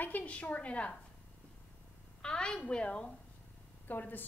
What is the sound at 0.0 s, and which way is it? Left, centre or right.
Speech, left.